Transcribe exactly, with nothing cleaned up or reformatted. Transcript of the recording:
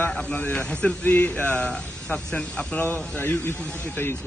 আপনাদের hassle free চাচ্ছেন, আপনারাও ইউপিভিসি সেটা ইউজ।